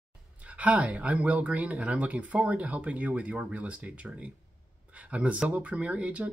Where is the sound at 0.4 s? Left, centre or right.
Right.